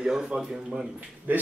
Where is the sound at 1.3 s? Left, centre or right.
Right.